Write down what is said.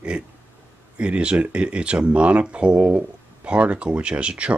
It's a monopole particle which has a charge.